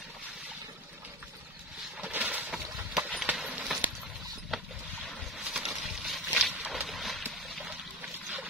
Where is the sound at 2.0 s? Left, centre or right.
Right.